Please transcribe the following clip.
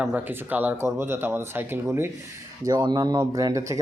আমরা কিছু কালার করব, যাতে আমাদের সাইকেলগুলি যে অন্যান্য ব্র্যান্ডের থেকে।